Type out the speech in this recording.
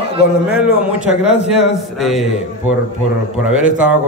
Gordomelo, muchas gracias por haber estado con